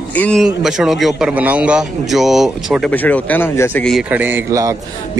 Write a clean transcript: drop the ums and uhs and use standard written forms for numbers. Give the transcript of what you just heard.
इन बछड़ों के ऊपर बनाऊंगा जो छोटे बछड़े होते हैं ना, जैसे कि ये खड़े हैं 1 लाख।